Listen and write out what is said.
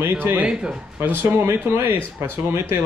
Momento aí. Mas o seu momento não é esse, pai. Seu momento é ir